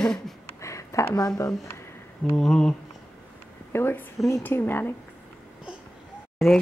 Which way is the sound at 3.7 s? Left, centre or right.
Left.